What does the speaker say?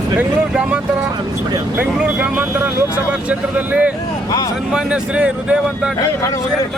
ಬೆಂಗಳೂರು ಗ್ರಾಮಾಂತರ ಲೋಕಸಭಾ ಕ್ಷೇತ್ರದಲ್ಲಿ ಸನ್ಮಾನ್ಯ ಶ್ರೀ ಹೃದಯವಂತ.